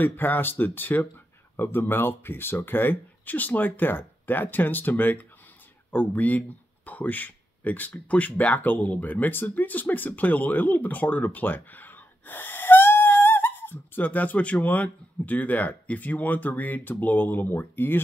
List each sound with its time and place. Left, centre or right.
0.0 s speech: left